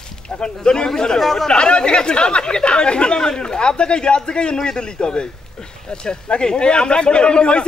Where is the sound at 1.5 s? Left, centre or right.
Left.